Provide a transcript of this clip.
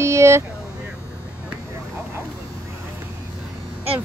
And